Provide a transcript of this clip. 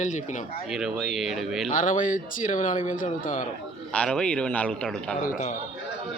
చెప్పినాం. 27,000. 60 ఇచ్చి 24,000తో అడుగుతున్నారు. 60 24తో అడుగుతున్నారు. అడుగుతున్నారు.